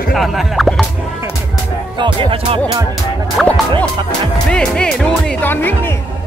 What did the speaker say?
ตามนั้นแหละ ก็โอเคถ้าชอบก็ นี่นี่ดูนี่จอห์นวิกนี่